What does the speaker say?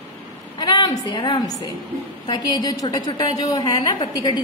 आराम से आराम से, ताकि ये जो छोटा छोटा जो है ना पत्ती का।